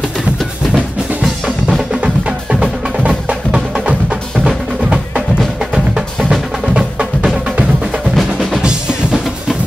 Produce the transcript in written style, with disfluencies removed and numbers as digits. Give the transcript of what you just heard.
(no speech)